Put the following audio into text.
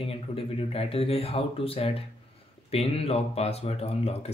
And today video title guys, how to set pin lock password on lock.